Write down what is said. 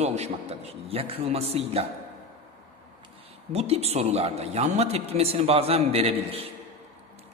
Oluşmaktadır. Yakılmasıyla. Bu tip sorularda yanma tepkimesini bazen verebilir.